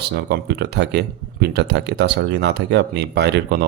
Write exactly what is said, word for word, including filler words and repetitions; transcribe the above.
Personal computer থাকে, printer থাকে। তাছাড়া যদি না থাকে, আপনি বাইরের কোনো।